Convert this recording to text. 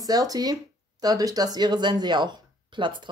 Celty, dadurch, dass ihre Sense ja auch Platz drauf.